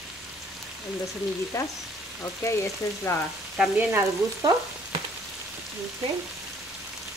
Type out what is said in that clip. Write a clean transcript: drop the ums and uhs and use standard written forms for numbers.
En dos semillitas. Ok, esta es la también al gusto. Ok.